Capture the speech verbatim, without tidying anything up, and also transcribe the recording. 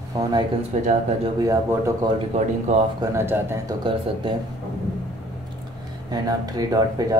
Phone icons पे जाकर जो भी आप auto call recording को ऑफ करना चाहते हैं तो कर सकते हैं। एंड आप थ्री डॉट पे जा।